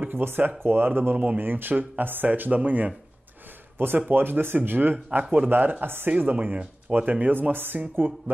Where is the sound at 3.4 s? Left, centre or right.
Right.